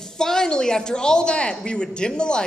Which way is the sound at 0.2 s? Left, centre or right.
Centre.